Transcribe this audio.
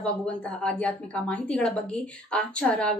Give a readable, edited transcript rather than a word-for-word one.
ಆಗುವಂತಹ ಆಧ್ಯಾತ್ಮಿಕ ಮಾಹಿತಿಗಳ ಬಗ್ಗೆ, ಆಚಾರ.